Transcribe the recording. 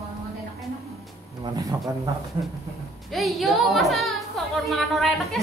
Mangan enak-enak. Mana enak-enak. Ya iya, masa kok kon mangan ora enak ya.